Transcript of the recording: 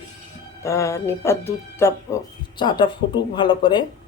তা নিপার দুধটা, চাটা ফুটুক ভালো করে।